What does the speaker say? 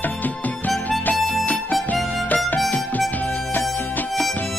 (no speech)